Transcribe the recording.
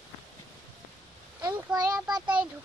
আমি কলা পাতায়।